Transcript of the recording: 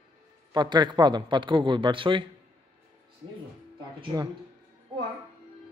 Под трекпадом, под круглый большой. Снизу? Так, и что будет? О!